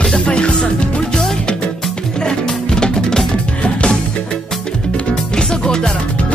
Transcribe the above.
Dafay xasan, bul jooy, gisagoo dara.